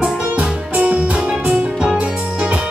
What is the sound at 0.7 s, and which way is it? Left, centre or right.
Music, right.